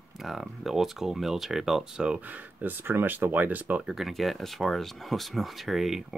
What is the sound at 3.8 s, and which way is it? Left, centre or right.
Speech, centre.